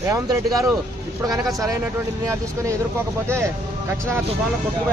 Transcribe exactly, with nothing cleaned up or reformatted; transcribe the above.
రేవంత్ రెడ్డి గారు ఇప్పుడు కనుక సరైనటువంటి నిర్ణయాలు తీసుకుని ఎదుర్కోకపోతే ఖచ్చితంగా తుఫాన్లు కొట్టుకుపోయే.